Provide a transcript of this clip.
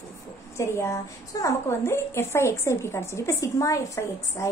4. சரியா? ஸோ நமக்கு வந்து எஃப்ஐஎக்ஸ் எப்படி கிடச்சிது? இப்போ சிக்மா எஃப்ஐஎக்ஸ்ஐ.